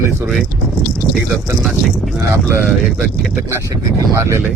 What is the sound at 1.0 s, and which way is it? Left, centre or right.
Speech, centre.